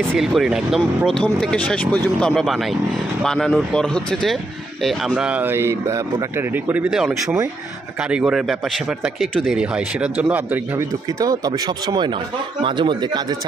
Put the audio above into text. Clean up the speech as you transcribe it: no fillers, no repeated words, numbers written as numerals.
Sell করি না, একদম প্রথম থেকে শেষ পর্যন্ত আমরা বানাই। বানানোর পর হচ্ছে যে আমরা এই প্রোডাক্টটা রেডি করে দিতে অনেক সময় কারিগরের ব্যাপার স্যাপার থাকে, একটু দেরি হয়, সেটার জন্য আন্তরিকভাবে দুঃখিত। তবে সব সময় নয়, মাঝে মধ্যে কাজের।